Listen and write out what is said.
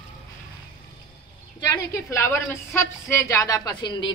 जाड़े के फ्लावर में सबसे ज्यादा पसंदीदा।